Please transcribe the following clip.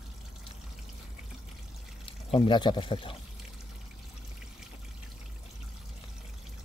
Kombinacija perfektna.